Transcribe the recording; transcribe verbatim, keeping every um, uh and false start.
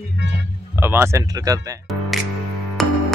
अब वहाँ से एंटर करते हैं।